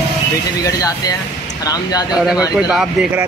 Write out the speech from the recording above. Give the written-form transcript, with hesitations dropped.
बेटे बिगड़ जाते हैं, हराम जाते हैं। और अगर कोई बाप देख रहा है।